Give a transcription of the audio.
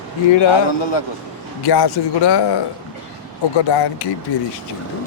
ఈడ 600 దాకా వస్తుంది. గ్యాస్ది కూడా ఒక దానికి పిరిచిండు.